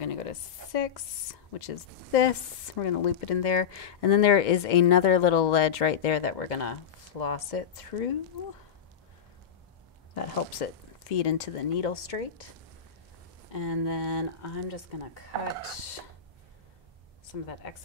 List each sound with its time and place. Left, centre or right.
0.0 s speech: left
2.7 s speech: left
10.1 s speech: left
13.5 s speech: left